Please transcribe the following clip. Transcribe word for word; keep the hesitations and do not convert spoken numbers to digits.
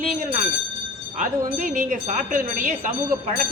இல்லைங்கிற நாங்கள். அது வந்து நீங்கள் சாப்பிட்டதனுடைய சமூக பழக்க.